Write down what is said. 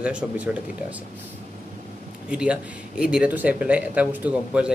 2024ৰ এটা ডেটা আছে। এতিয়া এই ডেটাটো চাই পেলাই এটা বস্তু গম পোৱা যায়।